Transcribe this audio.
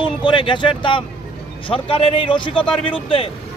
করে গ্যাসের দাম সরকারের এই রসিকতার বিরুদ্ধে।